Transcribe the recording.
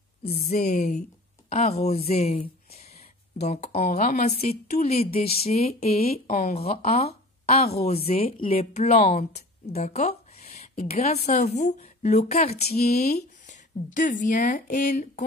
Arrosé. Donc, on ramassait tous les déchets et on a arrosé les plantes. D'accord? Grâce à vous, le quartier devient il.